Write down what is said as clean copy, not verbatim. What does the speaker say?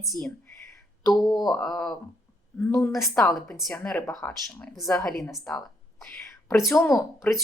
Цін, то ну, не стали пенсіонери багатшими, взагалі не стали. При цьому